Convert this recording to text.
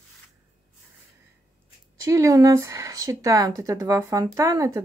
Чили у нас считаем, вот это два фонтана, это